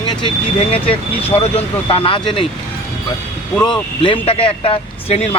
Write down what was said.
ভেঙেছে, কি ভেঙেছে, কি ষড়যন্ত্র তা না জেনেই পুরো ব্লেমটাকে একটা শ্রেণীর।